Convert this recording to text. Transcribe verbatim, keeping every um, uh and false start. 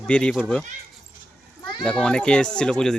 বেরিয়ে পড়বো। দেখো অনেকে এসেছিলো পুজো দিতে।